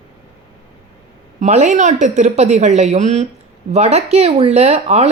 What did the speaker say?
மலைநாட்டு திருப்பதிகளையும் வடக்கே உள்ள